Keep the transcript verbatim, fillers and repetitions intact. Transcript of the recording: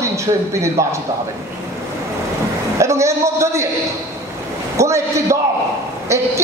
তিনশো এমপি নির্বাচিত হবেন এবং এর মধ্য দিয়ে কোনো একটি দল একটি।